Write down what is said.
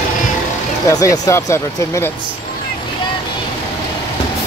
Yeah, I think it stops after 10 minutes.